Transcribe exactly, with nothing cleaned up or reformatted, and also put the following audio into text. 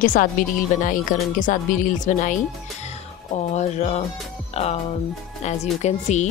के साथ भी रील बनाई, करण के साथ भी रील्स बनाई और as you can see.